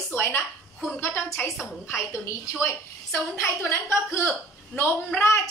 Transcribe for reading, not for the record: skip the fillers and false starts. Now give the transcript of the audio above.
วยๆนะ คุณก็ต้องใช้สมุนไพรตัวนี้ช่วย สมุนไพรตัวนั้นก็คือ นมราช